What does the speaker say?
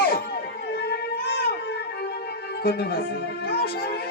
কোন বাজে?